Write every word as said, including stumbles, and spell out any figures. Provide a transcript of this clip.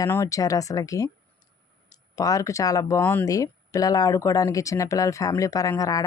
జనం వచ్చారు అసలుకి. పార్క్ చాలా బాగుంది. పిల్లలు ఆడుకోవడానికి, చిన్నపిల్లలు ఫ్యామిలీ పరంగా రావడానికి.